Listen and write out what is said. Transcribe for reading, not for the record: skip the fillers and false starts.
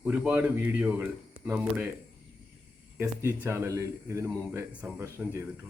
ഒരുപാട് വീഡിയോകൾ നമ്മുടെ SG ചാനലിൽ ഇതിനു മുമ്പേ സംപ്രേഷണം ചെയ്തിട്ടുണ്ട്.